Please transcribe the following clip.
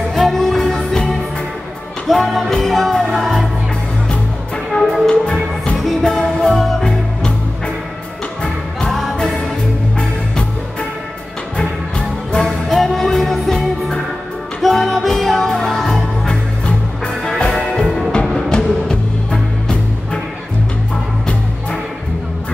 Every little thing's gonna be alright. Singing, don't worry about a thing, 'cause every little thing's gonna be alright.